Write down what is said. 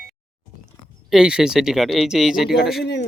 এই সেই জেটি ঘাট, এই যে এই জেটি ঘাটের।